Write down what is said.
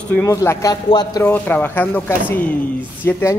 Tuvimos la K4 trabajando casi 7 años.